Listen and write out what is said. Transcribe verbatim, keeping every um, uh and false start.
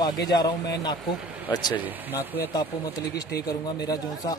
आगे जा रहा हूँ मैं नाको। अच्छा जी। नाको या तापो मतलब कि स्टे करूँगा। मेरा जो सा।